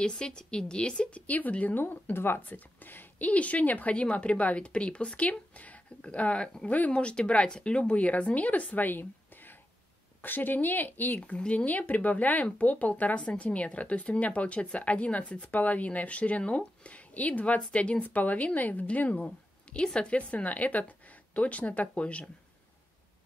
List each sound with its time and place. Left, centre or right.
0.0 s speech: centre
1.2 s speech: left
1.8 s speech: left
3.3 s speech: left
10.2 s speech: left
11.1 s speech: left
19.2 s speech: centre